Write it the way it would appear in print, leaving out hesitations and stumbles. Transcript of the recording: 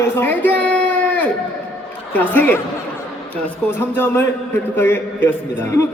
세 개! 자, 3개. 자, 스코어 3점을 획득하게 되었습니다.